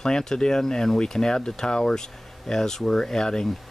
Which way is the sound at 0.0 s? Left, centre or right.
Left.